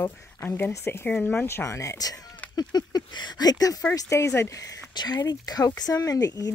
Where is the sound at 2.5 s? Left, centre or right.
Left.